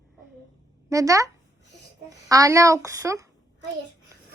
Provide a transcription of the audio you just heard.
Neden? Ala okusun. Hayır.